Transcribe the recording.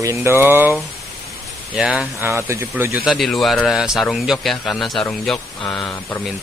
Window ya, 70 juta di luar sarung jok ya, karena sarung jok permintaan.